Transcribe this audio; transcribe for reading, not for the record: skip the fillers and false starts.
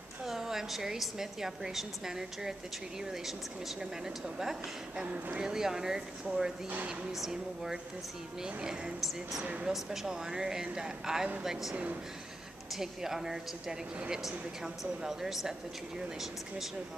Hello, I'm Sherry Smith, the Operations Manager at the Treaty Relations Commission of Manitoba. I'm really honored for the Museum Award this evening, and it's a real special honor, and I would like to take the honor to dedicate it to the Council of Elders at the Treaty Relations Commission with